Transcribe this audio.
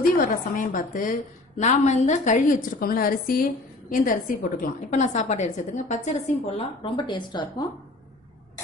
கொதி வர்ற சமயம் பார்த்து நாம் இந்த கழுவி வச்சுருக்கோம்ல அரிசி, இந்த அரிசி போட்டுக்கலாம். இப்போ நான் சாப்பாடு அரிசி எடுத்துங்க. பச்சை அரிசியும் போடலாம், ரொம்ப டேஸ்ட்டாக இருக்கும்.